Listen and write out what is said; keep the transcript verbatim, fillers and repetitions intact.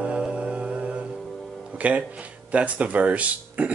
Okay, that's the verse.